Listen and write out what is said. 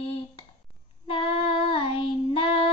9, 9.